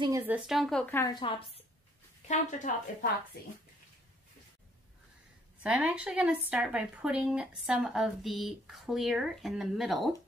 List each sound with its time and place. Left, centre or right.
0.0 s speech: centre
0.4 s a woman's voice: centre
1.0 s speech: left
5.6 s a woman's voice: centre